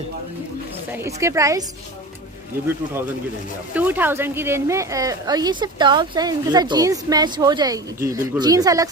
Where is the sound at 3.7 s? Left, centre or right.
Centre.